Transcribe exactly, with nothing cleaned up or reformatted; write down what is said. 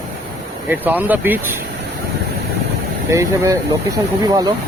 It's on the beach, সেই হিসেবে location খুবই ভালো।